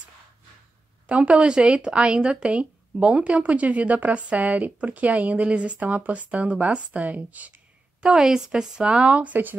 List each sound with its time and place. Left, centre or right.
1.0 s speech: centre
8.0 s speech: centre; by 9.6 s right